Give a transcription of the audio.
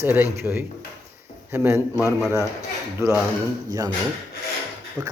Erenköy. Hemen Marmara durağının yanı.